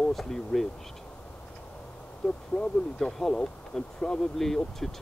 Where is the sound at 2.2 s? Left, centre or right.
Centre.